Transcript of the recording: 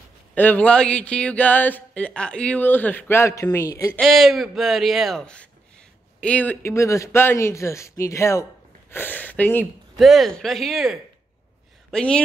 I vlog you to you guys, and you will subscribe to me and everybody else. Even the Spaniards need help. They need this right here. They need.